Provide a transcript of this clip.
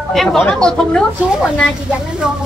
Em bỏ một thùng nước xuống rồi nè, chị dặn em rồi.